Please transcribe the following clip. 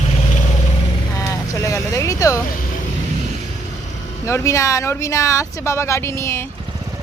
হ্যাঁ চলে গেল, দেখলি তো? নড়বি না, নড়বি না, আসছে বাবা গাড়ি নিয়ে।